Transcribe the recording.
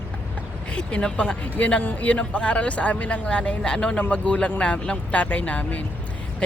Yun ang pangaral sa amin ng nanay na ano, ng magulang namin, ng tatay namin.